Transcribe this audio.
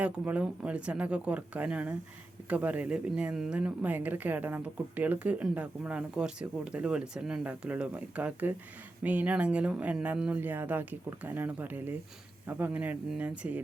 ആക്കുമ്പോഴും വെളിച്ചെണ്ണ ഒക്കെ കുറക്കാനാണ് ഒക്കെ പറയൽ. പിന്നെ എന്തിനും ഭയങ്കര കേടാണ്. അപ്പോൾ കുട്ടികൾക്ക് ഉണ്ടാക്കുമ്പോഴാണ് കുറച്ച് കൂടുതൽ വെളിച്ചെണ്ണ ഉണ്ടാക്കലുള്ളൂ. ഇക്കാക്ക് മീനാണെങ്കിലും എണ്ണ ഒന്നും ഇല്ലാതാക്കി കൊടുക്കാനാണ് പറയൽ. അപ്പോൾ അങ്ങനെ ഞാൻ ചെയ്യൽ.